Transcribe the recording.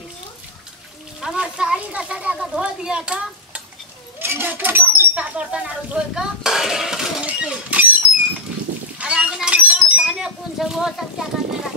हमर साड़ी के सजा के धो दिया तऽ देखो बाकी सा बर्तन आरो धोइ के। अब अंगना में तोर काने कोन छै ओहो सब क्या करने।